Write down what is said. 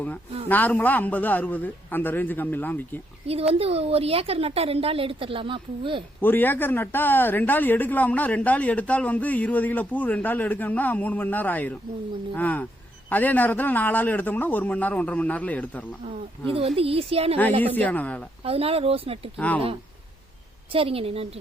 நார்மலாக 50 60 அந்த ரேஞ்சு கம்மியெல்லாம் விற்கும். இது வந்து ஒரு ஏக்கர் நட்டா 2 ஆள் எடுத்துடலாமா பூவு? ஒரு ஏக்கர் நட்டா 2 ஆள் எடுக்கலாம்னா 2 ஆள் எடுத்தால் வந்து 20 கிலோ பூ 2 ஆள் எடுக்கணும்னா 3 மணி நேரம் ஆயிரும். 3 மணி நேரம். அதே நேரத்தில் 4 ஆள் எடுத்தோம்னா 1 மணி நேரம் 1.5 மணி நேரத்தில் எடுத்துடலாம். இது வந்து ஈஸியான வேலை. ஈஸியான வேலை. அதனால ரோஸ் நட்டுருக்கீங்களா? சரிங்கண்ணே, நன்றி.